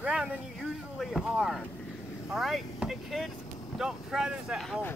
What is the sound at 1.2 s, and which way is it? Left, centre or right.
Speech, centre.